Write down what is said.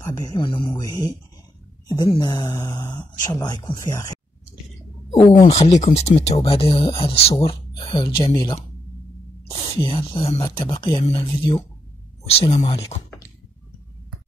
طبيعي ونموه. إذن إن شاء الله يكون فيها خير، ونخليكم تتمتعوا بهذه الصور الجميلة في هذا ما تبقي من الفيديو، والسلام عليكم.